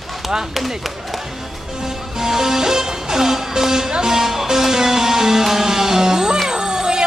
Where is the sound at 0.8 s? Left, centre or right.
Centre.